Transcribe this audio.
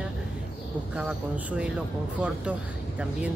Buscaba consuelo, conforto y también.